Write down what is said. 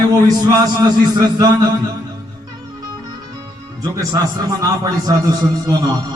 એવો વિશ્વાસ નથી, શ્રદ્ધા નથી. જો કે શાસ્ત્રમાં ના પડી સાધુ સંતોના.